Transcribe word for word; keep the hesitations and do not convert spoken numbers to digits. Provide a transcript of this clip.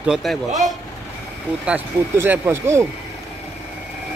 Dote, Bos. Putas putus ya, bosku.